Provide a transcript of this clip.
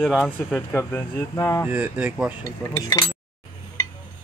ये आराम से फिट कर दें जी, इतना ये एक वाशर पर मुश्किल।